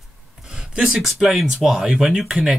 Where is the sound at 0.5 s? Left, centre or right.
Centre.